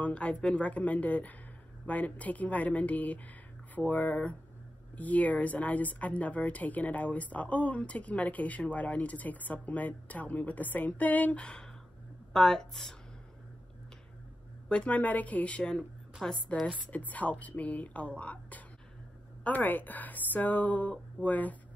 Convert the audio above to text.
I've been recommended taking vitamin D for years, and I've never taken it. I always thought, oh, I'm taking medication, why do I need to take a supplement to help me with the same thing? But with my medication plus this, it's helped me a lot. All right, so with